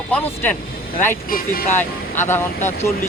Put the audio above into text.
Constant ride করছি প্রায় আধা ঘন্টা 40।